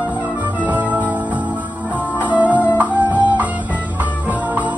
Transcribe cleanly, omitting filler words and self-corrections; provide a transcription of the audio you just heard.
(no speech)